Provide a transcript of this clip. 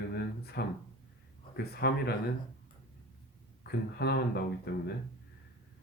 는 3, 그 3이라는 근 하나만 나오기 때문에.